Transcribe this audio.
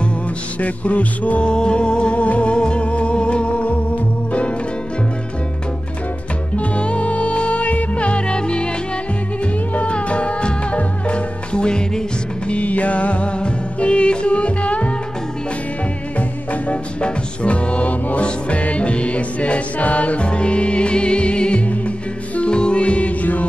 Se cruzó. Hoy para mí hay alegría. Tú eres mía. Y tú también. Somos felices al fin, tú y yo.